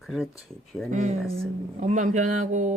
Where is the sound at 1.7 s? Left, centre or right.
Right.